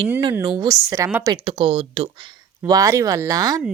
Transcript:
నిన్ను నువ్వు శ్రమ పెట్టుకోవద్దు. వారి వల్ల.